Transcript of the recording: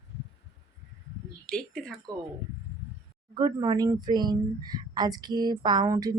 দেখতে থাকো। Good morning friend, আজকে পাউরুটি।